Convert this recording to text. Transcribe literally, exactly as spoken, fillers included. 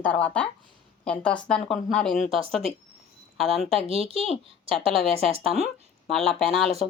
తర్వాత ఎంత వస్తుంది అనుకుంటున్నారు? ఇంత వస్తుంది. అదంతా గీకి చెత్తలో వేసేస్తాము. మళ్ళీ పెనాలు.